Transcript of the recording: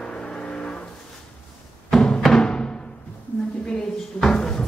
Ну, теперь эти штуки.